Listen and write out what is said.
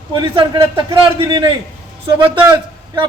पोलिसांकडे तक्रार दिली नाही. सोबतच या